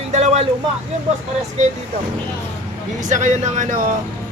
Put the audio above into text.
Yung dalawa luma. Yun boss, parehas kayo dito. Iisa kayo ng ano.